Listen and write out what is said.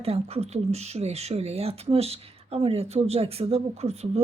Zaten kurtulmuş, şuraya şöyle yatmış. Ameliyat olacaksa da bu kurtulur.